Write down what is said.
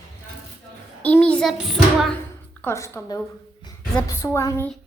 I mi zepsuła, kosz to był, zepsuła mi.